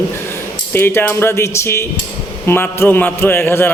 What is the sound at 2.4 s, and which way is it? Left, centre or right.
Speech, left.